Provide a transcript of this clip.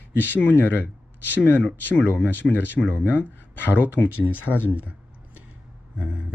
이 신문혈을 침을 넣으면, 신문혈에 침을 넣으면 바로 통증이 사라집니다.